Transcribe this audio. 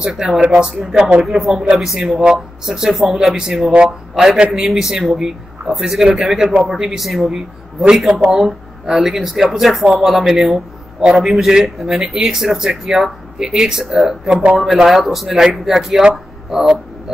सकते हैं हमारे पास कि उनका मॉलिक्यूलर फार्मूला भी सेम होगा, स्ट्रक्चर फार्मूला भी सेम होगा, आईयूपैक नेम भी सेम होगी, फिजिकल और केमिकल प्रॉपर्टी भी सेम होगी, वही कंपाउंड लेकिन उसके अपोजिट फॉर्म वाला मिले हों। और अभी मैंने एक सिर्फ चेक किया कि एक कंपाउंड में लाया तो उसने लाइट को क्या किया,